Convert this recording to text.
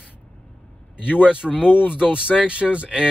U.S. removes those sanctions